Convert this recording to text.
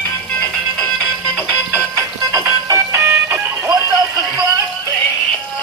What does the fox say?